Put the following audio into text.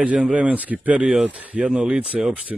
Određen vremenski period, jedno lice opštine.